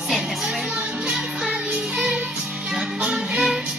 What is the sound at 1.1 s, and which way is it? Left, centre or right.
Music, centre.